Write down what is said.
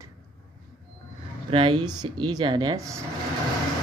Price is Rs.